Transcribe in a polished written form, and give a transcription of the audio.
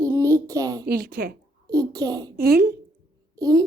İlike. İlke. İke. İl. İl.